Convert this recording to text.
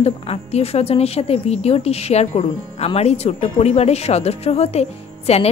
আত্মীয় স্বজনের সাথে ভিডিওটি শেয়ার করুন। আমার এই ছোট্ট পরিবারের সদস্য হতে চ্যানেল।